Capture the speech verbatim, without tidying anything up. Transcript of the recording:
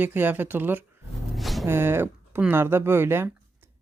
Kıyafet olur. Ee, bunlar da böyle.